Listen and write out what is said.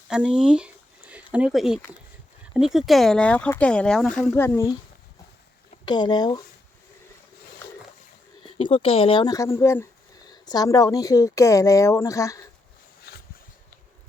อันนี้ก็อีก อันนี้คือแก่แล้วเขาแก่แล้วนะคะเพื่อนๆนี้ แก่แล้ว นี่ก็แก่แล้วนะคะเพื่อนๆ สามดอกนี่คือแก่แล้วนะคะ